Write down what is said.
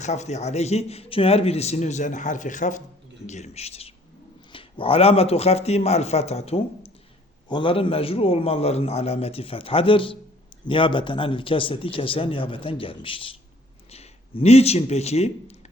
Hafti aleyhi. Çünkü her birisinin üzerine harfi haft girmiştir. Ve alametu haftihim el fethatu. Onların mecrur olmalarının alameti fethadır. Niyabeten anil kesreti, kesre niyabeten gelmiştir. Niçin peki?